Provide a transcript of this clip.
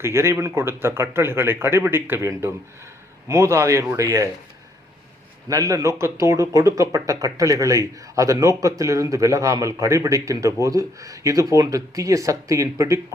இறைவன் கொடுத்த கட்டளைகளை கடைபிடிக்க வேண்டும். மூதாதையருடைய நல்ல நோக்கத்தோடு கொடுக்கப்பட்ட கட்டளைகளை அதன் நோக்கத்திலிருந்து விலகாமல் கடைபிடிக்கின்ற போது இது போன்ற தீய சக்தியின் பிடிக்குள்.